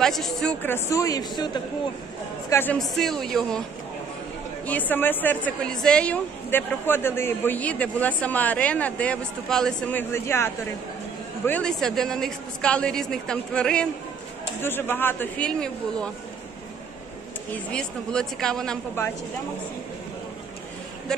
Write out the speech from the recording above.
Бачиш всю красу і всю таку, скажімо, силу його. І саме серце Колізею, де проходили бої, де була сама арена, де виступали самі гладіатори. Билися, де на них спускали різних там тварин. Дуже багато фільмів було. І, звісно, було цікаво нам побачити, да, Максим? До